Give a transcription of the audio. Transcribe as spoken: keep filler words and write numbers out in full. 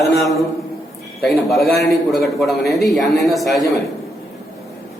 సాధనాలను, తగిన బలగాన్ని కూడగట్టుకోవడం అనేది యాన్నైనా సహజమది.